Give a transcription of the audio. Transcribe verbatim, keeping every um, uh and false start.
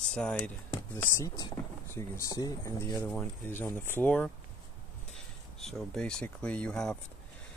Inside the seat, so you can see, and the other one is on the floor. So basically you have